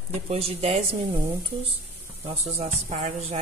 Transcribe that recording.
Depois de 10 minutos, nossos aspargos já